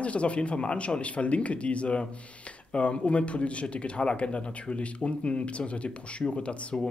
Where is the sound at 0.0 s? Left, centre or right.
Left.